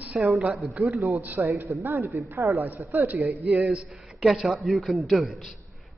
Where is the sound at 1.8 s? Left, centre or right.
Right.